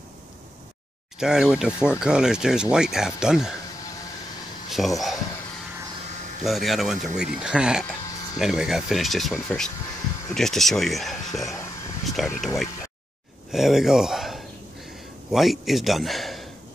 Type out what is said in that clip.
Started with the four colors. There's white half done. So the other ones are waiting. Anyway, I gotta finish this one first. But just to show you, started the white. There we go. White is done.